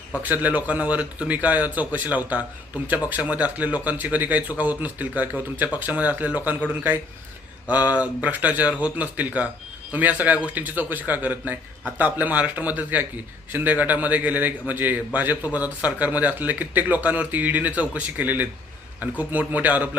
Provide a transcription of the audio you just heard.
पक्षातल्या लोकांवर तुम्ही काय चौकशी लावता? तुमच्या पक्षामध्ये असलेल्या लोकांची कधी काही चुका होत नसतील का? किंवा तुमच्या पक्षामध्ये असलेल्या लोकांकडून काही भ्रष्टाचार होत नसतील का? तुम्ही या सगळ्या गोष्टींची चौकशी का करत नाही? आता आपल्या महाराष्ट्रामध्येच घ्या की शिंदे गटामध्ये गेलेले, म्हणजे भाजपसोबत आता सरकारमध्ये असलेले कित्येक लोकांवरती ईडीने चौकशी केलेली आहेत आणि खूप मोठमोठे आरोप.